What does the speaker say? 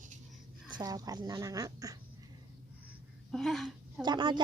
20,000 นะนางอะ จับเอา